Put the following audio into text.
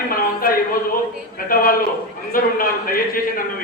మనమంతా ఈరోజు పెద్దవాళ్ళు అందరూ ఉన్నారు. దయచేసి నన్ను.